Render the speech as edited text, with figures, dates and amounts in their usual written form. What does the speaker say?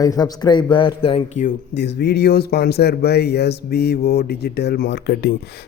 Subscriber, thank you. This video sponsored by SBO Digital Marketing.